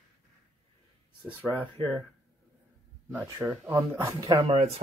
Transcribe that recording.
Is this Raph here? Not sure. On camera, it's